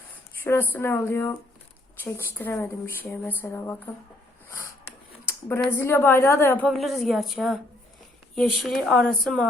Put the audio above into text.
Şurası ne oluyor? Çekiştiremedim bir şeye mesela, bakın. Brezilya bayrağı da yapabiliriz gerçi ha. Yeşili arası mavi.